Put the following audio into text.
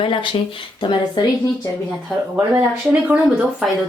લાગશે, તમારા શરીરની ચરબીના થર ઓગળવા લાગશે અને ઘણો બધો ફાયદો.